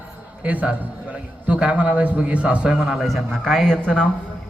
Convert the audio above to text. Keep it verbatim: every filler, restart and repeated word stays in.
हे साधू, तू काय म्हणालायस बघ, सासू आहे म्हणालायस यांना. काय याचं नाव?